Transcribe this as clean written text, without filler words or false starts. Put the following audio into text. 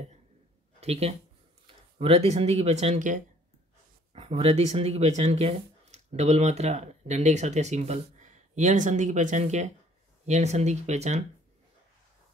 ठीक है। वृद्धि संधि की पहचान क्या है? वृद्धि संधि की पहचान क्या है? डबल मात्रा, डंडे के साथ या सिंपल। यण संधि की पहचान क्या है? यण संधि की पहचान।